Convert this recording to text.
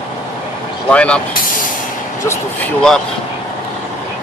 Line up just to fuel up.